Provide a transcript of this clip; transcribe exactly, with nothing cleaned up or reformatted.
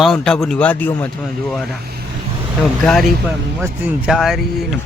Mount આબુની વાદીઓમાં તમે જોવા તો ગાડી પણ મસ્ત જારી ને.